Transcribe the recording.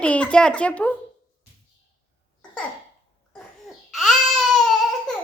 Teacher చెప్పు.